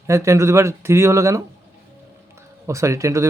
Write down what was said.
হ্যাঁ, 10 to the power 3 হলো কেন? ও sorry, 10 to the